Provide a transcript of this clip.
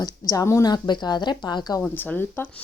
ಜಾಮೂನ್ ಹಾಕಬೇಕಾದ್ರೆ ಪಾಕ ಒಂದು ಸ್ವಲ್ಪ.